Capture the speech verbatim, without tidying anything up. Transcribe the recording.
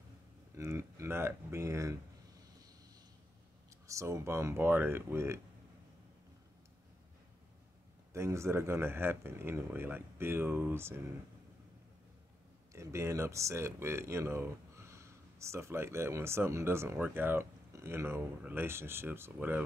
N- not being so bombarded with things that are gonna happen anyway, like bills and, and being upset with, you know, stuff like that when something doesn't work out, you know, relationships or whatever.